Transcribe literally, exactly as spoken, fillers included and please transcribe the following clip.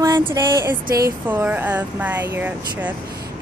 Everyone, today is day four of my Europe trip.